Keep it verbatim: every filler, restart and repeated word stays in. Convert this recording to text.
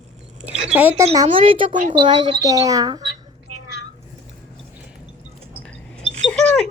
자, 일단 나무를 조금 구워줄게요.